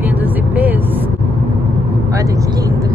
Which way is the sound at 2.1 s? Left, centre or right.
Centre.